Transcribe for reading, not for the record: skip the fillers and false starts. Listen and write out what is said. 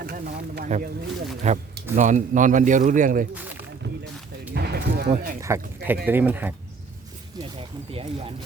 ถ้านอนวันเดียวรู้เรื่องเลย ครับ นอนวันเดียวรู้เรื่องเลย ทันทีเลยตื่นไม่ปวด โอ้ยถักแท็กตัวนี้มันหัก เนี่ยแท็กมันเสียอย่างเดียว